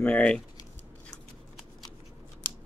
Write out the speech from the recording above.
Mary.